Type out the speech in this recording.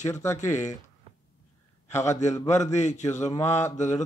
چیرته کې هغه دلبر دی چې زما د زړه.